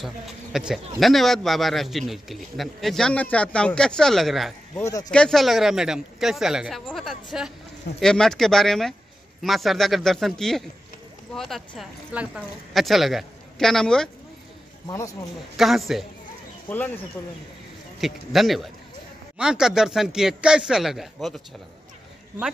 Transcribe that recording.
अच्छा, धन्यवाद बाबा राष्ट्रीय न्यूज के लिए। ये जानना चाहता हूँ कैसा लग रहा है? बहुत अच्छा। कैसा लग रहा है मैडम, कैसा लगा? बहुत अच्छा। ये मठ के बारे में माँ शारदा का दर्शन किए? बहुत अच्छा लगता हूँ। अच्छा लगा। क्या नाम हुआ? मानस मंडल। कहाँ से? कल्याणी से। कल्याणी। ठीक, धन्यवाद। माँ का दर्शन किए, कैसा लगा? बहुत अच्छा लगा।